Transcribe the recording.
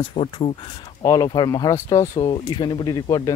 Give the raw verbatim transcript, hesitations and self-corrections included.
Transport through all over Maharashtra. So if anybody required, then.